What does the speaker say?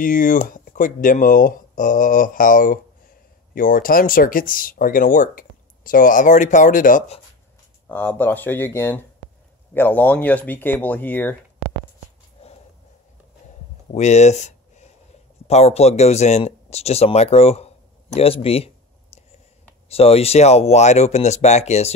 You a quick demo of how your TimeCircuits are going to work. So I've already powered it up, but I'll show you again. I've got a long USB cable here with the power plug goes in. It's just a micro USB. So you see how wide open this back is.